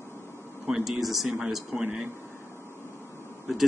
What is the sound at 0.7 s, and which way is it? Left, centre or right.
Speech, centre.